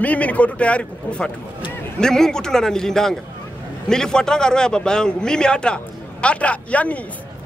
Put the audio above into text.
Mimi niko tu tayari kukufa tu, ni Mungu tu ndo ananilindanga. Nilifuatanga roho ya baba yangu mimi, hata yani.